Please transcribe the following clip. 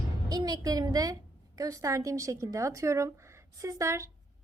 İlmeklerimi de gösterdiğim şekilde atıyorum. Sizler